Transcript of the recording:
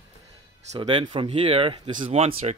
So then from here, this is one circuit.